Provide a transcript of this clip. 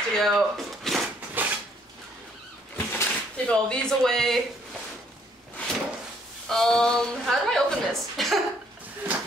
To go. Take all these away. How do I open this?